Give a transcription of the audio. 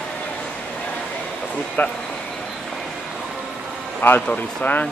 La frutta, altro ristorante.